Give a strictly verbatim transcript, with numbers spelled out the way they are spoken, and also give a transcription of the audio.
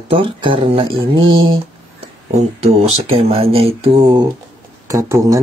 Karena ini untuk skemanya itu gabungan.